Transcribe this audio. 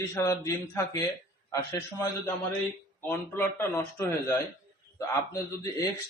30,000 ডিম থাকে, আর সে সময় যদি আমার এই কন্ট্রোলারটা নষ্ট হয়ে যায়, তো আপনি যদি এক্স